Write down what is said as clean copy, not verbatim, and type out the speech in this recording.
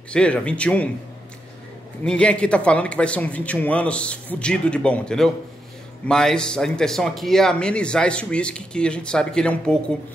Que seja, 21. Ninguém aqui tá falando que vai ser um 21 anos fudido de bom, entendeu? Mas a intenção aqui é amenizar esse whisky, que a gente sabe que ele é um pouco